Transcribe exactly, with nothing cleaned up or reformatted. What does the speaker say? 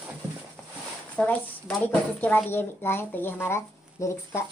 तो गाइस बड़ी कोशिश के बाद ये मिला है। तो ये हमारा लिरिक्स का।